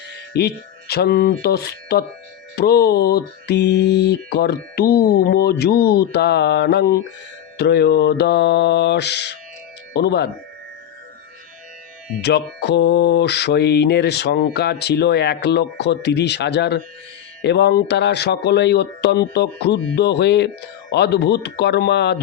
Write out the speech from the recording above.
ইচ্ছন্তস্তৎপ্রতিকর্তুমজুতানাং ত্রয়োদশ। অনুবাদ: যক্ষ সৈন্যের সংখ্যা ছিল 1,30,000 এবং তারা সকলেই অত্যন্ত ক্রুদ্ধ হয়ে অদ্ভুত কর্মা।